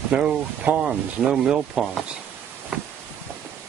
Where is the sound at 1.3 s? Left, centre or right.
Centre.